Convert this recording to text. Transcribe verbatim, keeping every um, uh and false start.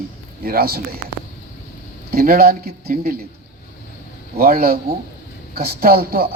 నిరాశులయ్యారు. తినడానికి తిండి లేదు. వాళ్లకు కష్టాలతో.